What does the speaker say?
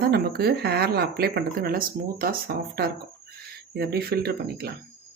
நமக்கு ஹேரில் அப்ளை பண்ணுறதுக்கு நல்லா ஸ்மூத்தாக சாஃப்டாக இருக்கும். இதை அப்படியே ஃபில்ட்ரு பண்ணிக்கலாம்.